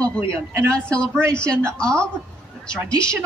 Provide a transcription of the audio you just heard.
Pavilion and a celebration of traditional.